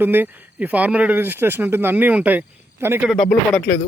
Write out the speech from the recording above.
ఉంటుంది, ఈ farmer registration ఉంటుంది, అన్నీ ఉంటాయి. కానీ ఇక్కడ డబ్బులు పడట్లేదు.